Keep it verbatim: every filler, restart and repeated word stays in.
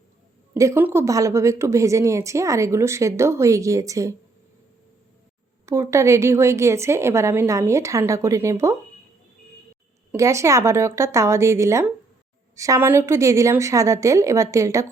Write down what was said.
দেখুন, খুব ভালোভাবে একটু ভেজে নিয়েছি আর এগুলো সেদ্ধ হয়ে গিয়েছে। পুরটা রেডি হয়ে গিয়েছে। এবার আমি নামিয়ে ঠান্ডা করে নেব। গ্যাসে আবারও একটা তাওয়া দিয়ে দিলাম, সামান্য একটু দিয়ে দিলাম সাদা তেল। এবার তেলটা